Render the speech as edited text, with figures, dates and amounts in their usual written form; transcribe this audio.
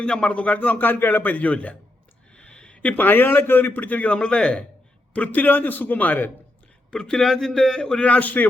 ഞാൻ മറന്നു, കാരണം നമുക്കാർക്കും അയാളെ പരിചയമില്ല. ഇപ്പം അയാളെ കയറി പിടിച്ചിരിക്കുന്ന നമ്മളുടെ പൃഥ്വിരാജ് സുകുമാരൻ, പൃഥ്വിരാജിന്റെ ഒരു രാഷ്ട്രീയ